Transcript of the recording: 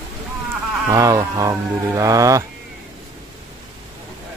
Alhamdulillah.